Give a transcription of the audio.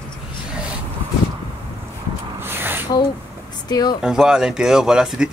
Hold still. On voit à l'intérieur, voilà,